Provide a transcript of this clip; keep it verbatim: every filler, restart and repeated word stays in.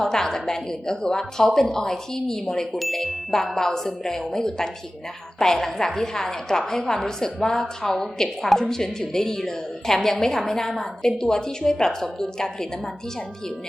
เขาต่างจากแบรนด์อื่นก็คือว่าเขาเป็น oil ที่มีโมเลกุลเล็ก บางเบาซึมเร็วไม่อุดตันผิวนะคะ แต่หลังจากที่ทาเนี่ยกลับให้ความรู้สึกว่าเขาเก็บความชุ่มชื้นผิวได้ดีเลย แถมยังไม่ทำให้หน้ามัน เป็นตัวที่ช่วยปรับสมดุลการผลิตน้ำมันที่ชั้นผิวเนี่ย